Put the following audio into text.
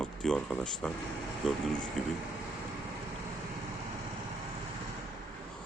Atlıyor arkadaşlar. Gördüğünüz gibi.